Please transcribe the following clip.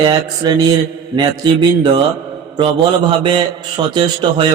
এক শ্রেণীর নেতৃবৃন্দ প্রবলভাবে সচেষ্ট হয়ে।